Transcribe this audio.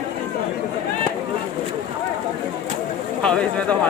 अब इसमें तो।